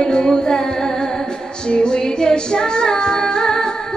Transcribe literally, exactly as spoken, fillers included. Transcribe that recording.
女人，是为著啥人？